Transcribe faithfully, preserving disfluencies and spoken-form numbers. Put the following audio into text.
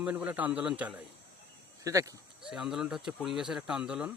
Movement বলে একটা আন্দোলন চালাই। সেটা কি? সেই আন্দোলনটা হচ্ছে পরিবেশের একটা আন্দোলন।